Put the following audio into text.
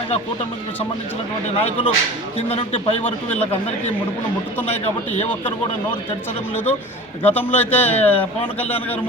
కూటమికి సంబంధించినటువంటి నాయకులు కింద నుండి పై వరకు వీళ్ళకి అందరికీ ముడుపులు ముట్టుతున్నాయి కాబట్టి ఏ ఒక్కరు కూడా నోరు తెరచడం లేదు. గతంలో అయితే పవన్ కళ్యాణ్ గారు.